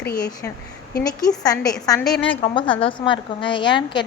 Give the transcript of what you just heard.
Creation. இன்றைக்கி சண்டேன்னா எனக்கு ரொம்ப சந்தோஷமாக இருக்குங்க. ஏன்னு கேட்டால்.